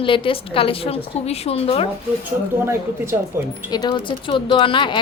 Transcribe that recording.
Latest collection, খুবই সুন্দর। মাত্র 14 আনা 1 রতি 4 পয়েন্ট। এটা হচ্ছে 14 আনা।